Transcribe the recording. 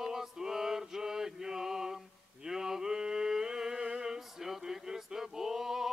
Ствердження явився ти, Христе Боже.